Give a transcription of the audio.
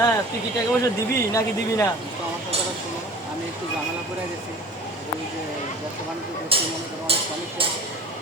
হ্যাঁ, তুই কি টাকা পয়সা দিবি নাকি দিবি না? তো আমার কথাটা শোনো, আমি একটু ঝামেলা করে গেছি, ওই যে ব্যবসা বাণিজ্য করছি, মনে করো অনেক সমস্যা।